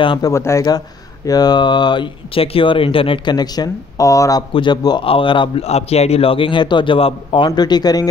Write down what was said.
यहाँ पे बताएगा check your internet connection, और आपको जब अगर आपकी आईडी लॉगिंग है तो जब आप ऑन ड्यूटी करेंगे।